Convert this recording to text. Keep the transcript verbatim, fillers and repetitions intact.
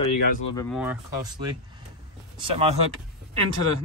Show you guys a little bit more closely. Set my hook into the